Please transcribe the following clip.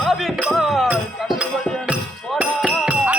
ஆவின்பால் கண்டுகொள்வேன் போடா.